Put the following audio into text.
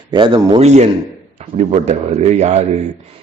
வேத மொழியன். அப்படிப்பட்டவர் யாரு?